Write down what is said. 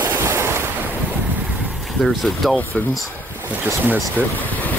There's the dolphins. I just missed it.